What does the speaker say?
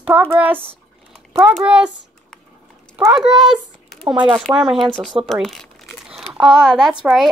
Progress! Progress! Progress! Oh my gosh, why are my hands so slippery? That's right.